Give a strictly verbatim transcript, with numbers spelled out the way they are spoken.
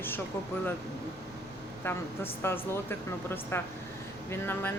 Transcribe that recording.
Що купила там до ста злотих, ну просто він на мене.